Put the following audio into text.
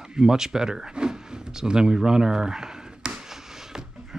Much better. So then we run our